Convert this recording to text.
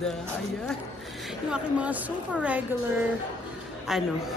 Ayan. Yung aking mga super regular, ano,